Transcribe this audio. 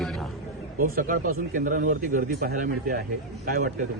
भाऊ, सकाळपासून केंद्रांवरती गर्दी पाहायला मिळते आहे, काय वाटतंय तुम्हाला?